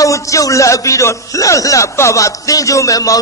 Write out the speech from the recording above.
င်ကျုပ်လာပြီးတော့ လှလှပပ သင်္ဂြိုဟ်မယ် မောင်။